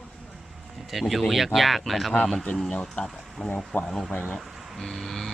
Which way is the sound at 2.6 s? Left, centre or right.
Left.